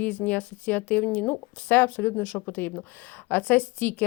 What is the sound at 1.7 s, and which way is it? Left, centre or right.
A woman's voice, left.